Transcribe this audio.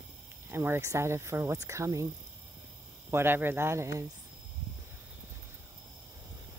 And we're excited for what's coming, whatever that is.